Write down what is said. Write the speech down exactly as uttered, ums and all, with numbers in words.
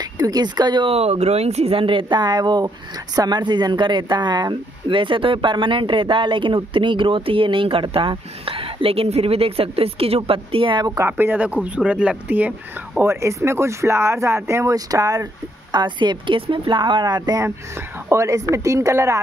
क्योंकि इसका जो ग्रोइंग सीज़न रहता है वो समर सीज़न का रहता है। वैसे तो ये परमानेंट रहता है लेकिन उतनी ग्रोथ ये नहीं करता, लेकिन फिर भी देख सकते हो इसकी जो पत्ती है वो काफ़ी ज़्यादा खूबसूरत लगती है। और इसमें कुछ फ्लावर्स आते हैं, वो स्टार शेप के इसमें फ्लावर आते हैं और इसमें तीन कलर आते।